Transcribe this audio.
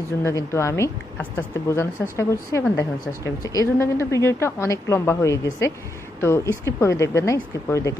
জন্য কিন্তু আমি আস্তে আস্তে বোঝানোর চেষ্টা করছি এবং দেখানোর চেষ্টা করছি। এই জন্য কিন্তু ভিডিওটা অনেক লম্বা হয়ে গেছে, তো স্কিপ করে দেখবেন না, স্কিপ করে দেখলে।